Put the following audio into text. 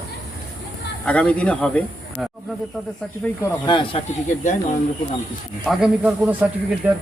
আগামী দিনে হবে। আপনাদের তাদের সার্টিফাই করা হয়? হ্যাঁ, সার্টিফিকেট দেয় নরেন্দ্রপুর রামকৃষ্ণ। আগামীকাল কোনো সার্টিফিকেট দেওয়ার।